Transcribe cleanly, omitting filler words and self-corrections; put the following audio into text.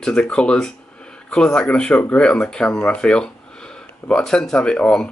To the colours. Colours aren't going to show up great on the camera, I feel. But I tend to have it on.